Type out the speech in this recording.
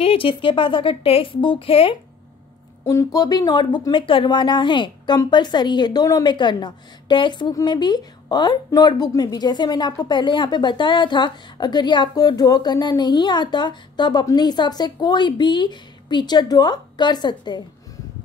जिसके पास अगर text book है उनको भी नोटबुक में करवाना है, कंपलसरी है दोनों में करना, टेक्स्ट बुक में भी और नोटबुक में भी। जैसे मैंने आपको पहले यहाँ पे बताया था, अगर ये आपको ड्रॉ करना नहीं आता तो आप अपने हिसाब से कोई भी पिक्चर ड्रॉ कर सकते हैं।